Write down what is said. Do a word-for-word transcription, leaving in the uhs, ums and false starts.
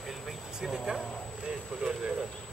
El veintisiete K es el color de.